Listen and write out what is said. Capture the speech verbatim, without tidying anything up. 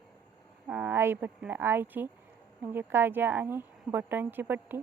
I button आयची म्हणजे काजा आणि बटनची पट्टी.